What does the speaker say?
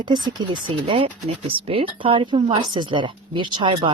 Patates ikilisiyle nefis bir tarifim var sizlere. Bir çay bardağı.